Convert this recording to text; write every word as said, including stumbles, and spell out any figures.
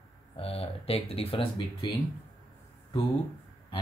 Uh, take the difference between two.